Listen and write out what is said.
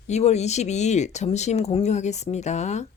2월 22일 점심 공유하겠습니다.